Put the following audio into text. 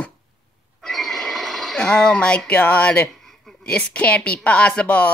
Oh my god. This can't be possible.